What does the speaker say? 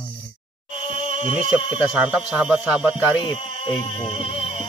Ini siap kita santap sahabat-sahabat karib. Eiku.